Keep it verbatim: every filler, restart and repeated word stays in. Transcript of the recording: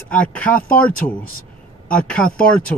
Akathartos. Akathartos.